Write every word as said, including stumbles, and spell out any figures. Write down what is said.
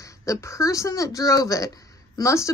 The person that drove it must have